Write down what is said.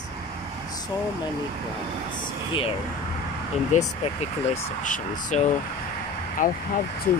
So many plants here in this particular section. So I'll have to